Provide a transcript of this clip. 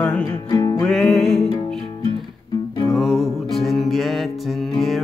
Wish. Roads and getting near.